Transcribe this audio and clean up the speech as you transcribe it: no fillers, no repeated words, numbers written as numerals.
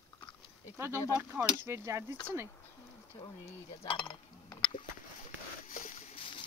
و دنبال کارش ولگردی چنه؟ تو اونی زحمت.